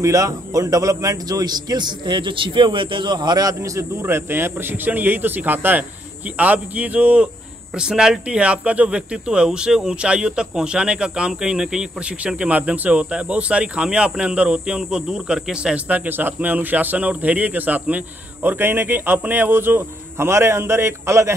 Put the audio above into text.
मिला और डेवलपमेंट जो स्किल्स थे जो छिपे हुए थे, जो हर आदमी से दूर रहते हैं, प्रशिक्षण यही तो सिखाता है कि आपकी जो पर्सनालिटी है, आपका जो व्यक्तित्व है, उसे ऊंचाइयों तक पहुंचाने का काम कहीं ना कहीं प्रशिक्षण के माध्यम से होता है। बहुत सारी खामियां अपने अंदर होती हैं, उनको दूर करके सहजता के साथ में, अनुशासन और धैर्य के साथ में, और कहीं ना कहीं अपने वो जो हमारे अंदर एक अलग।